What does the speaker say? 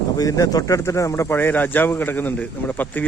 അപ്പോൾ ഇതിന്റെ തൊട്ടടുത്ത് തന്നെ നമ്മുടെ പഴയ രാജാവ് കിടക്കുന്നുണ്ട്, നമ്മുടെ 10.